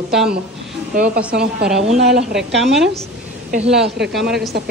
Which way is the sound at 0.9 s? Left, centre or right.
Right.